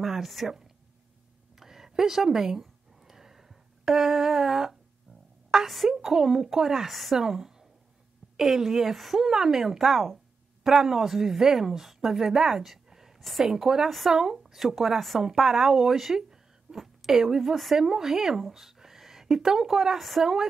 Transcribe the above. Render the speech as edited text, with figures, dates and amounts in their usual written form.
Márcia. Veja bem, assim como o coração, ele é fundamental para nós vivermos, não é verdade? Sem coração, se o coração parar hoje, eu e você morremos. Então, o coração é